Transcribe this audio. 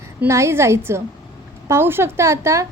नाही जायचं. पाहू शकता आता.